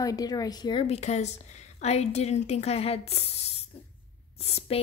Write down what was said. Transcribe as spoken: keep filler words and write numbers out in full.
I did it right here because I didn't think I had space.